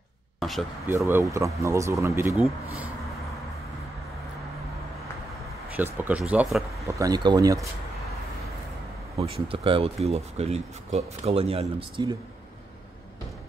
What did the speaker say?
Наше первое утро на Лазурном берегу. Сейчас покажу завтрак, пока никого нет. В общем, такая вот вилла в колониальном стиле.